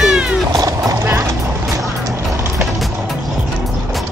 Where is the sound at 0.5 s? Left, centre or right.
Right.